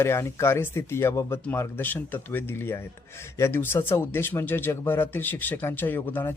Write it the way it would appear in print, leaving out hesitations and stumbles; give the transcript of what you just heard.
आणि कार्यस्थिती याबाबत मार्गदर्शन तत्त्वे दिली आहेत. या दिवसाचा उद्देश म्हणजे जगभरातील शिक्षकांच्या योगदानाची.